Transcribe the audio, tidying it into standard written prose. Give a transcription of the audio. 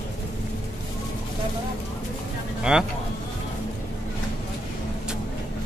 Ha?